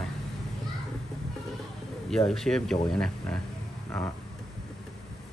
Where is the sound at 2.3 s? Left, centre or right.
Centre.